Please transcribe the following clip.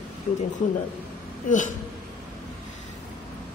有点困难。